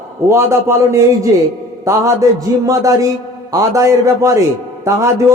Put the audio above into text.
ওয়াদা পালন এই যে তাহাদের জিম্মাদারি আদায়ের ব্যাপারে তাহাদিগকে।